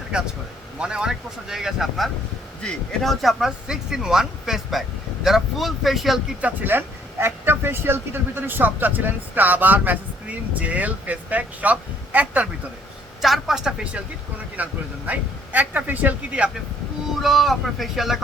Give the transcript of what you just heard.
কাজ করে? মনে অনেক প্রশ্ন জেগে গেছে আপনার। জি, এটা হচ্ছে আপনার 6 in 1 face pack. যারা ফুল ফেসিয়াল কিট চাচ্ছিলেন, একটা ফেসিয়াল কিটের ভিতরে সব চাচ্ছিলেন, scrubber, massage cream, gel, face pack সব একটার ভিতরে। 4-5টা ফেসিয়াল কিট কোনো কেনার প্রয়োজন নাই, একটা ফেসিয়াল কিটই আপনি পুরো আপনার ফেসিয়ালটা।